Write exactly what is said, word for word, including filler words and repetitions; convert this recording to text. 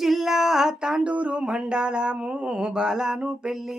జిల్లా తాండూరు మండలము బాలాను పెళ్లి.